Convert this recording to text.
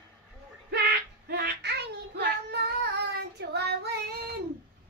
I need one more till I win.